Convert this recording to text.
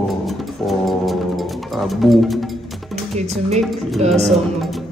For agbo. Okay, to make some.